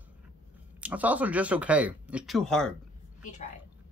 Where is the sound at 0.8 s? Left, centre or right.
Centre.